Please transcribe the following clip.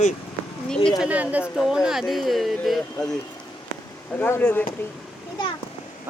நீங்க சொன்ன அந்த ஸ்டோனு அது இது. அது. இதா.